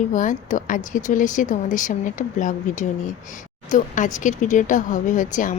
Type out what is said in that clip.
তো আজকে চলে এসেছি তোমাদের সামনে একটা ব্লগ ভিডিও নিয়ে। তো আজকের ভিডিওটা হবে হচ্ছে।